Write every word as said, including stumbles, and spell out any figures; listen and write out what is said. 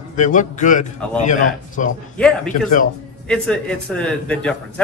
They look good. I love you know, that. So Yeah, because tell. It's a it's a the difference.